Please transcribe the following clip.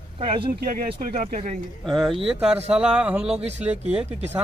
का आयोजन किया गया, इसको लेकर आप क्या कहेंगे? ये कार्यशाला हम लोग इसलिए किए कि किसान।